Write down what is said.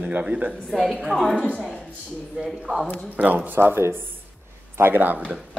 Engravida? Misericórdia, gente. Misericórdia. Pronto, sua vez. Tá grávida.